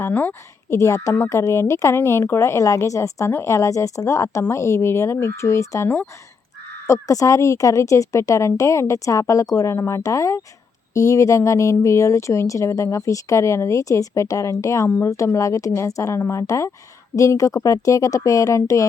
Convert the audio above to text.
ఇది అత్తమ్మ కర్రీ అండి, కానీ నేను కూడా ఇలాగే చేస్తాను. ఎలా చేస్తుందో అత్తమ్మ ఈ వీడియోలో మీకు చూపిస్తాను. ఒక్కసారి ఈ కర్రీ చేసి పెట్టారంటే, అంటే చేపల కూర అనమాట. ఈ విధంగా నేను వీడియోలో చూపించిన విధంగా ఫిష్ కర్రీ అనేది చేసి పెట్టారంటే అమృతంలాగా తినేస్తారనమాట. దీనికి ఒక ప్రత్యేకత పేరంటూ.